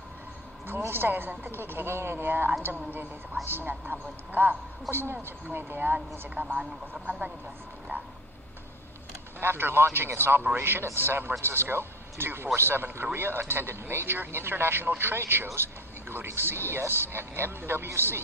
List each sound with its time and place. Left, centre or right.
0.8 s a man's voice: right
4.9 s a man's voice: right
7.1 s speech: right
7.9 s a sound: right
9.4 s a man's voice: right